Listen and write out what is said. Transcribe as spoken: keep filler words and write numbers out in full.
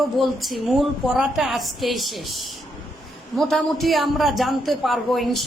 বলছি, মূল পড়াটা আজকেই শেষ। মোটামুটি আমরা জানতে পারবো।